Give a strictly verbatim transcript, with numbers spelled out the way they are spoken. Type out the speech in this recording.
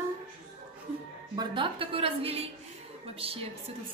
Бардак такой развели. Вообще, все тут.